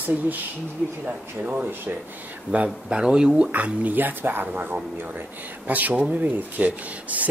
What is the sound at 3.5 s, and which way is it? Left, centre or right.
Speech, right.